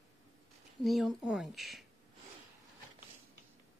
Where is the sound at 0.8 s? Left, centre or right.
Centre.